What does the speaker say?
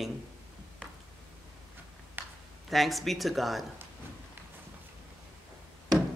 Thanks be to God.